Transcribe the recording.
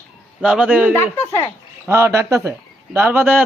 তার বাদে ডাকতেছে। হ্যাঁ, ডাকতেছে। তার বাদে।